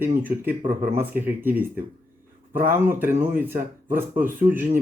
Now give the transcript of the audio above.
Чутки про громадських активістів. Вправно тренуються в розповсюдженні.